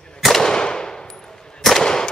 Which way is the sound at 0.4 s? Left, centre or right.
Left.